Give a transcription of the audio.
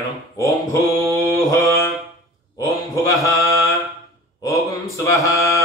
ഓം ഭൂഃ ഓം ഭുവഃ ഓം സുവഃ.